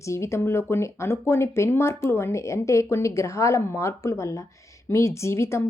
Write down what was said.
జీవితంలో కొన్ని అనుకోని పెనుమార్పులు అంటే కొన్ని గ్రహాల మార్పుల వల్ల మీ జీవితంలో.